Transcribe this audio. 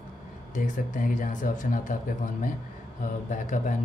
देख सकते हैं कि जहाँ से ऑप्शन आता है आपके फ़ोन में बैकअप एंड।